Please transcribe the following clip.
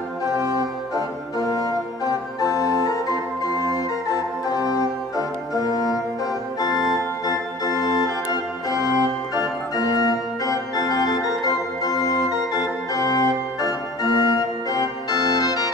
(no speech)